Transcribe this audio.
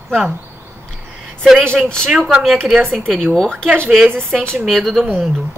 Vamos. Serei gentil com a minha criança interior, que às vezes sente medo do mundo.